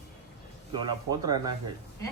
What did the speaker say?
કે ઓલા ફોતરા નાખે.